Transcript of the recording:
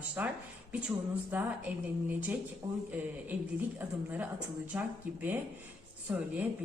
Birçoğunuz da evlenilecek, o evlilik adımları atılacak gibi söyleyebilirim.